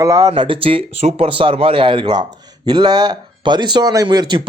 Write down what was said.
நடித்து super star மாதிரி ஆயிருக்கலாம். இல்லை பரிசோதனை முயற்சி.